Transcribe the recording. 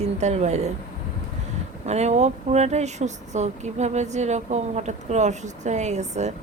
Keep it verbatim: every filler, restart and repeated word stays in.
চিন্তার বাইরে। মানে ও পুরাটাই সুস্থ, কিভাবে যে এরকম হঠাৎ করে অসুস্থ হয়ে গেছে।